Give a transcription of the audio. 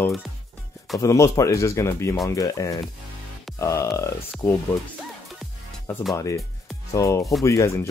But for the most part, it's just gonna be manga and school books. That's about it. So hopefully you guys enjoy.